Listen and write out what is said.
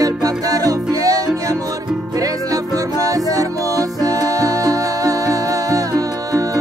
El pájaro fiel, mi amor, eres la flor más hermosa.